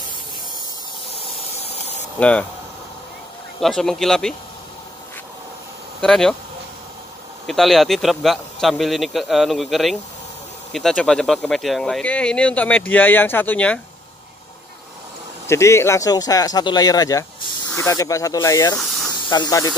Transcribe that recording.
Nah, langsung mengkilapi. Keren yo. Kita lihat drop nggak sambil ini nunggu kering. Kita coba cepat ke media yang lain. Oke, ini untuk media yang satunya. Jadi langsung satu layer aja. Kita coba satu layer tanpa ditutup.